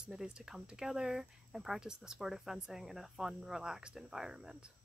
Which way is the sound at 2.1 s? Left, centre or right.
Centre.